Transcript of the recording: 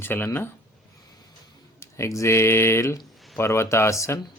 Chalana. Exhale, Parvatasan.